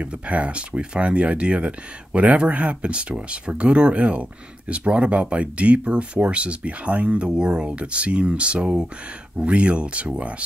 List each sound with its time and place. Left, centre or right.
0.0 s speech: right